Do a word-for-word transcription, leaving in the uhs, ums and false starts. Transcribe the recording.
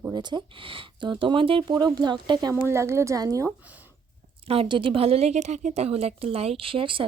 পড়েছে। তো তোমাদের পুরো ব্লগটা কেমন লাগলো জানিও, আর যদি ভালো লেগে থাকে তাহলে একটা লাইক, শেয়ার।